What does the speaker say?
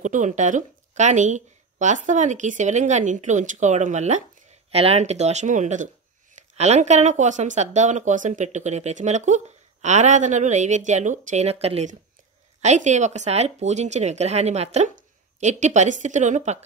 ఉంటారు. కానీ వాస్తవానికి శివలింగాన్ని ఇంట్లో ఉంచుకోవడం వల్ల ఎలాంటి దోషము ఉండదు. అలంకరణ కోసం, సద్భావన కోసం పెట్టుకునే ప్రతిమలకు ఆరాధనలు, నైవేద్యాలు చేయనక్కర్లేదు. అయితే ఒకసారి పూజించిన విగ్రహాన్ని మాత్రం ఎట్టి పరిస్థితుల్లోనూ పక్క